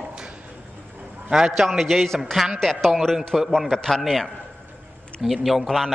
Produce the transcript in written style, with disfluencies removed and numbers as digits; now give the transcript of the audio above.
ចង់និយាយសំខាន់តាក់ទងរឿងធ្វើបុណ្យកឋិននេះញាតិញោមខ្លះ។